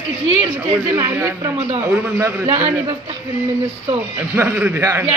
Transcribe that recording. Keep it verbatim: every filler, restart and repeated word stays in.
كتير بتعزم عليه في رمضان. أول يوم المغرب. لا أنا بفتح من الصبح. المغرب يعني.